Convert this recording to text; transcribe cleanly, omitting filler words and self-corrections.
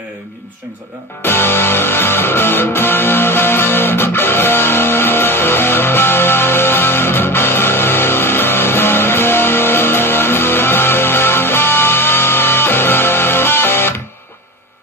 Muting strings like that.